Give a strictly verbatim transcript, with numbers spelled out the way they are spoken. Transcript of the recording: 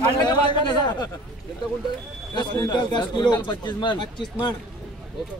दस क्विंटल दस किलो पच्चीस मन। पच्चीस मन।